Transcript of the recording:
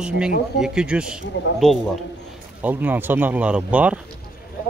200 доллар. Алдынан сонарлары бар.